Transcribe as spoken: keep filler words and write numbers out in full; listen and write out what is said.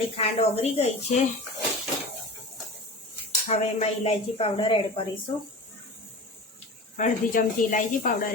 ખાંડ ઓગળી ગઈ છે. હવે એમાં ઇલાયચી પાવડર એડ કરીશું. અડધી ચમચી ઇલાયચી પાવડર.